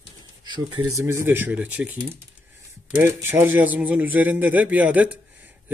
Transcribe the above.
Şu prizimizi de şöyle çekeyim. Ve şarj cihazımızın üzerinde de bir adet